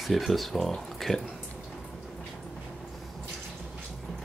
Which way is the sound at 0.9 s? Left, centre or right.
Centre.